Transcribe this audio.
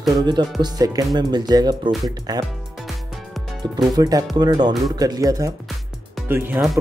करोगे तो आपको सेकंड में मिल जाएगा प्रोफिट ऐप। तो प्रोफिट ऐप को मैंने डाउनलोड कर लिया था। तो यहाँ।